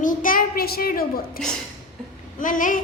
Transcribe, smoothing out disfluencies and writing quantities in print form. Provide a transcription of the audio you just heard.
Metre pressure robot মানে।